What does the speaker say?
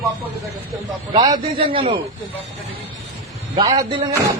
গায়ে হাত দিয়েছেন কেন? গায়ে হাত দিলেন কেন?